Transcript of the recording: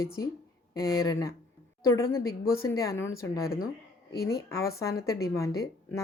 ചേച്ചി റെന. തുടർന്ന് ബിഗ് ബോസിന്റെ അനൗൺസ് ഉണ്ടായിരുന്നു. ഇനി അവസാനത്തെ ഡിമാൻഡ്.